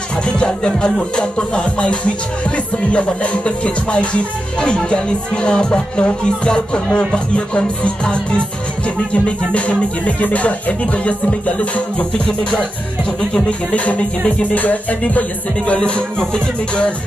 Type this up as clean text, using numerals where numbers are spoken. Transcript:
And the girl them alone can turn on my switch. Listen me, I wonder if them catch my jeep. Me girl is spin her back now, please girl come over here, come sit on this. Gimme, gimme, gimme, gimme, gimme, gimme, girl. Anywhere you see me, girl, listen, you fi gimme, girl. Gimme, gimme, gimme, gimme, gimme, gimme, girl. Anywhere you see me, girl, listen, you fi gimme, girl.